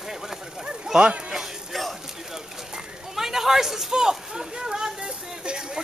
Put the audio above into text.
What? Oh, mind the horse's foot!